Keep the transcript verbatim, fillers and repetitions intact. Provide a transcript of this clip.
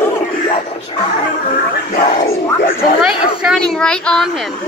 The light is shining right on him.